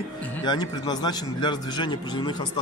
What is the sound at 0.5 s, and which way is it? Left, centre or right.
A man's voice, centre.